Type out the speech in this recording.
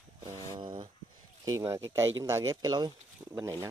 Khi mà cái cây chúng ta ghép cái lối bên này nắng.